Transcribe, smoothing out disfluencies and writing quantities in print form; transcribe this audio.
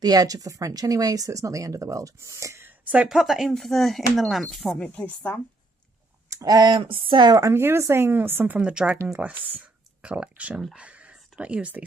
The edge of the French anyway, so it's not the end of the world. So pop that in the lamp for me, please, Sam. So I'm using some from the Dragonglass collection. I've not used these.